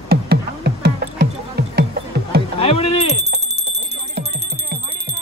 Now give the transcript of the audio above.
ಕೈ ಬಿಡ್ರಿ.